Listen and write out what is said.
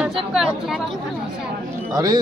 আরে।